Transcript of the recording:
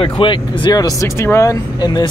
A quick 0 to 60 run in this